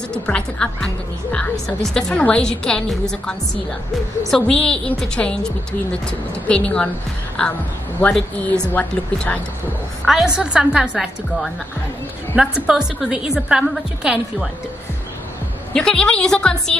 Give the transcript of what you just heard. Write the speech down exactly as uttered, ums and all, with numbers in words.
It to brighten up underneath the eye. So there's different yeah. ways you can use a concealer. So we interchange between the two depending on um, what it is, what look we're trying to pull off. I also sometimes like to go on the island. Not supposed to because there is a primer, but you can if you want to. You can even use a concealer.